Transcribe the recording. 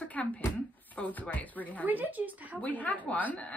For camping, folds away, it's really handy. We did used to have one. We had one.